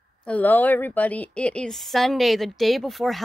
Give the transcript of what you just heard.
Hello, everybody. It is Sunday, the day before